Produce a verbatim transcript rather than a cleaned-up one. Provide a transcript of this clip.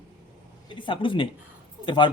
कधी सापडूच नाही तर फार.